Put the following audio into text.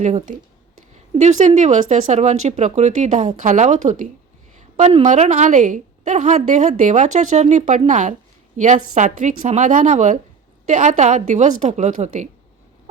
होते. दिवसेंदिवस त्या सर्वांची प्रकृती खालावत होती. पण मरण आले तर हा देह देवाच्या चरणी पडणार या सात्विक समाधानावर ते आता दिवस ढकलत होते.